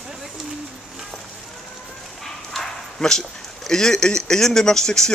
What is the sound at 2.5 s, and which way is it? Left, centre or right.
Bow-wow, centre.